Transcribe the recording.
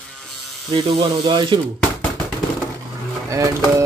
3 2 1 हो जाए शुरू। एंड।